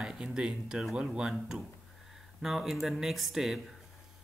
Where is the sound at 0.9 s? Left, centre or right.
Centre.